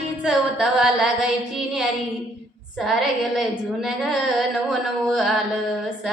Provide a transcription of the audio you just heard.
चव तवा लागायची न्यारी. सारं गेलंय जुनं ग, नवं नवं आलं.